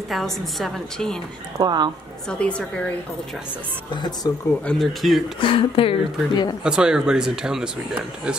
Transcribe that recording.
2017. Wow. So these are very old dresses. That's so cool. And they're cute. They're pretty. Yeah. That's why everybody's in town this weekend. It's